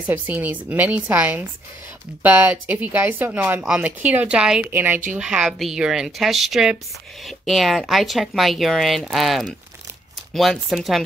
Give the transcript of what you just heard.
Have seen these many times, but if you guys don't know, I'm on the keto diet and I do have the urine test strips, and I check my urine once, sometimes.